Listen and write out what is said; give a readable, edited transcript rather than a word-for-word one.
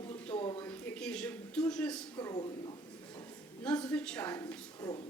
Побутових, який жив дуже скромно, надзвичайно скромно.